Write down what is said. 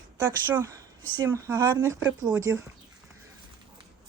Так що всім гарних приплодів.